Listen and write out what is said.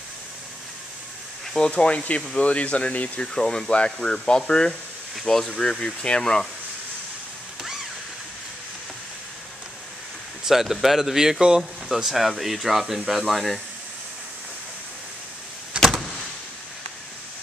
Full towing capabilities underneath your chrome and black rear bumper, as well as a rear view camera. Inside the bed of the vehicle, it does have a drop-in bed liner.